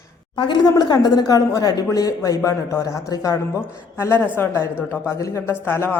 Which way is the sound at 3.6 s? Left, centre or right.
Left.